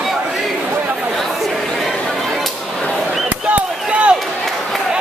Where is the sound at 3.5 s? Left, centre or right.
Right.